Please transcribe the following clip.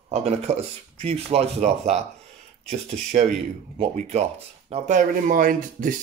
I'm going to cut a few slices off that just to show you what we got. Now, bearing in mind this